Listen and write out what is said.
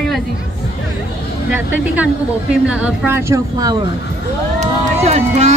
Là gì? Dạ, tên tiếng Anh của bộ phim là A Fragile Flower. Chuẩn quá.